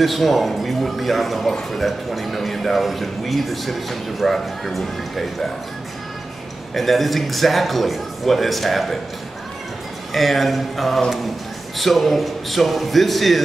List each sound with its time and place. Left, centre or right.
0.0 s a man's voice: centre
6.7 s a man's voice: centre
10.1 s a man's voice: centre